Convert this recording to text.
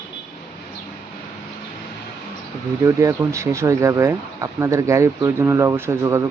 ভিডিওটি এখন শেষ হয়ে যাবে। আপনাদের গাড়ির প্রয়োজন হলে অবশ্যই যোগাযোগ।